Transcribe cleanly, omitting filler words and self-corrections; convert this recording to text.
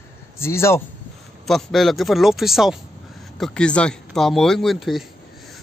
Dí dầu. Vâng, đây là cái phần lốp phía sau, cực kỳ dày và mới nguyên thủy.